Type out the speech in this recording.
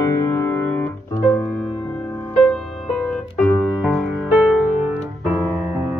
(no speech)